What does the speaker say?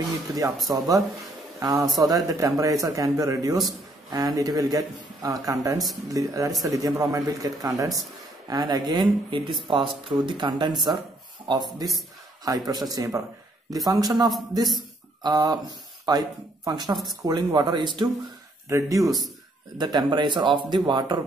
It to the absorber so that the temperature can be reduced and it will get condensed, that is the lithium bromide will get condensed, and again it is passed through the condenser of this high pressure chamber. The function of this pipe, function of this cooling water is to reduce the temperature of the water.